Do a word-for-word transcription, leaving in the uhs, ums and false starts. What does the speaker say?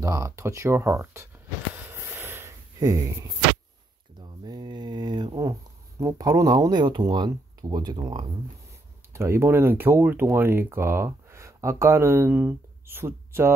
Touch your heart. 오케이. 그 다음에 어, 뭐 바로 나오네요. 동안. 두 번째 동안. 자, 이번에는 겨울 동안이니까 아까는 숫자.